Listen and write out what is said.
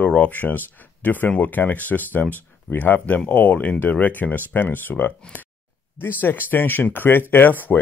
Eruptions, different volcanic systems. We have them all in the Reykjanes Peninsula. This extension creates earthquakes.